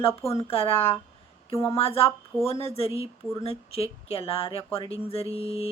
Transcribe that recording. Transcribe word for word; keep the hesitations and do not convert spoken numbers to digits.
Phone करा किंवा माझा फोन जरी पूर्ण चेक केला, रेकॉर्डिंग जरी.